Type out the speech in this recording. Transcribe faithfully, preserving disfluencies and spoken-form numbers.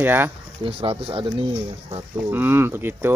Ya. Yang seratus ada nih, yang seratus. Hmm, begitu.